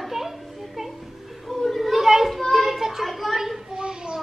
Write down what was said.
Okay, okay. Did I touch your booty?